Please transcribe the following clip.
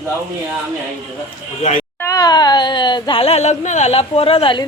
जाऊन या, आम्ही आहे इथं. झाला लग्न झाला, पोरं झाली.